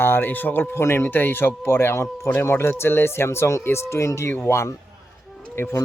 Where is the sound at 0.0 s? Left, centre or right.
Left.